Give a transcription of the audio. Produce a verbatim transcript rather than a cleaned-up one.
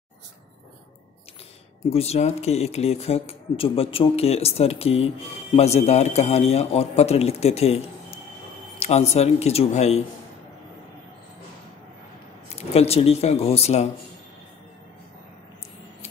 गुजरात के एक लेखक जो बच्चों के स्तर की मज़ेदार कहानियाँ और पत्र लिखते थे। आंसर गिजुभाई। कलचिड़ी का घोंसला।